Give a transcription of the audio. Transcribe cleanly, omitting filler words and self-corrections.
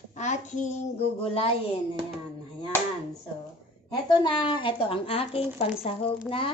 Aking gugulayin. Ayan, ayan. So, heto na. Ito ang aking pangsahog na.